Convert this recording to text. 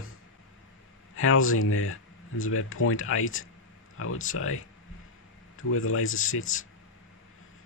housing there is about 0.8, I would say, to where the laser sits.